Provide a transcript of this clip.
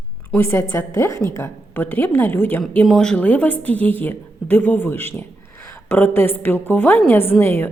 Уся ця техніка потрібна людям і можливості її дивовижні. Проте спілкування з нею.